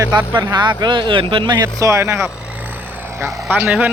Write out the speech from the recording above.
ตัดปัญหาก็เลยเอิ้นเพิ่นมาเฮ็ดซอยนะครับ กะปันให้เพิ่น